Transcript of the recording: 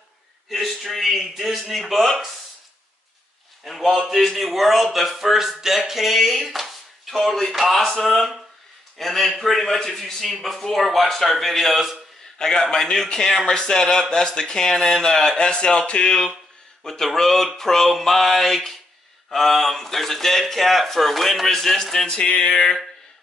History Disney books and Walt Disney World, the first decade. Totally awesome. And then pretty much if you've seen before, watched our videos, I got my new camera set up. That's the Canon SL2 with the Rode Pro mic. There's a dead cat for wind resistance here.